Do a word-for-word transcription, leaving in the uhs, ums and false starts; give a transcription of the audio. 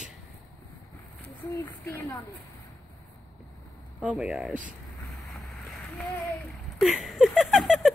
Just need to stand on it. Oh my gosh. Yay!